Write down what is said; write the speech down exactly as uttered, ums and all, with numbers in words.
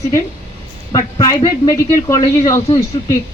Accident, but private medical colleges also is to take.